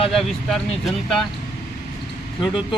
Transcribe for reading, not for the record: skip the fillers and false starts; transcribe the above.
વિસ્તારની જનતા, ખેડૂતો.